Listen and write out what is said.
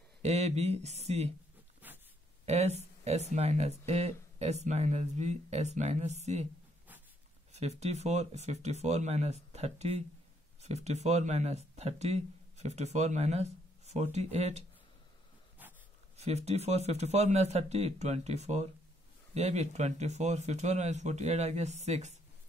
A B C, S, S minus A, S minus B, S minus C। 54, 54 minus 30, 54 minus 30, 54 minus 48, 54, 54 minus 30, 24, ये भी 24, 54 minus 48 आ गया 6।